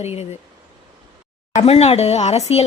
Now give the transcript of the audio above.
வருகிறது. தமிழ்நாடு அரசியல்.